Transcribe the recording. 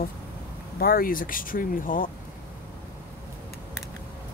Battery is extremely hot.